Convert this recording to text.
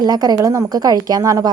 എല്ലാ കറികളും നമുക്ക് കഴിക്കാമെന്നാണ്.